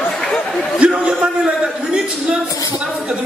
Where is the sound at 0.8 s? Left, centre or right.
Right.